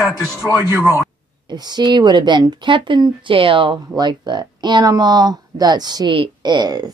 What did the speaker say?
That destroyed your own. If she would have been kept in jail like the animal that she is.